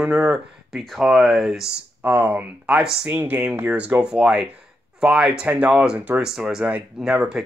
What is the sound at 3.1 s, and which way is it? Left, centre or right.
Speech, right.